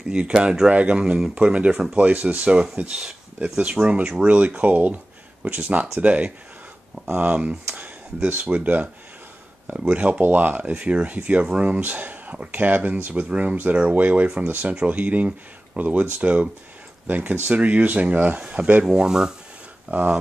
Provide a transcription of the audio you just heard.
You'd kind of drag them and put them in different places. So if this room is really cold, which is not today, this would help a lot. If you have rooms or cabins with rooms that are way away from the central heating or the wood stove, then consider using a bed warmer.